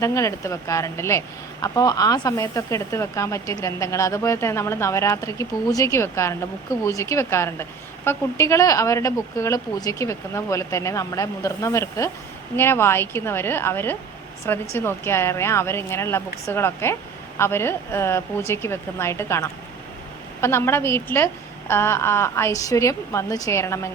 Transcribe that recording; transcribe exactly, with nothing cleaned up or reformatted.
ഗ്രന്ഥങ്ങളെടുത്ത് വെക്കാറുണ്ട് അല്ലേ? അപ്പോൾ ആ സമയത്തൊക്കെ എടുത്ത് വെക്കാൻ പറ്റിയ ഗ്രന്ഥങ്ങൾ. അതുപോലെ തന്നെ നമ്മൾ നവരാത്രിക്ക് പൂജയ്ക്ക് വെക്കാറുണ്ട്, ബുക്ക് പൂജയ്ക്ക് വെക്കാറുണ്ട്. അപ്പോൾ കുട്ടികൾ അവരുടെ ബുക്കുകൾ പൂജയ്ക്ക് വെക്കുന്ന പോലെ തന്നെ നമ്മുടെ മുതിർന്നവർക്ക് ഇങ്ങനെ വായിക്കുന്നവർ അവർ ശ്രദ്ധിച്ച് നോക്കിയാൽ അറിയാം, അവരിങ്ങനെയുള്ള ബുക്സുകളൊക്കെ അവർ പൂജയ്ക്ക് വെക്കുന്നതായിട്ട് കാണാം. അപ്പം നമ്മുടെ വീട്ടിൽ ഐശ്വര്യം വന്നു ചേരണമെങ്കിൽ.